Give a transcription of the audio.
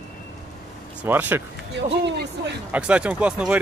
Сварщик? А, кстати, он классно варит.